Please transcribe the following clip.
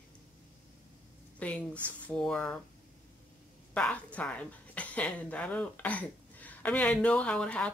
Things for bath time, and I mean, I know how it happened.